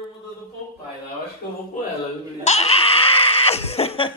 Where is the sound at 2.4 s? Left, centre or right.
Centre.